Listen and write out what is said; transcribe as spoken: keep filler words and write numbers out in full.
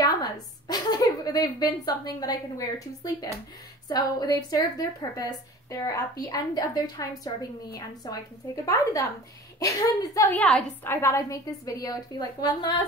Pajamas. they've, they've been something that I can wear to sleep in. So they've served their purpose. They're at the end of their time serving me, and so I can say goodbye to them. And so yeah, I just, I thought I'd make this video to be like one last